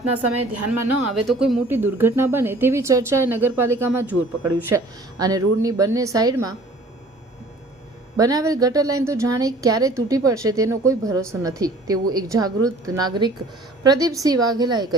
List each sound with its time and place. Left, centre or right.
0.3 s a woman's voice: right
1.4 s a woman's voice: centre
8.1 s a woman's voice: centre